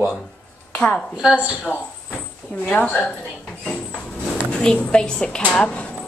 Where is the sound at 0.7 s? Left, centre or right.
Centre.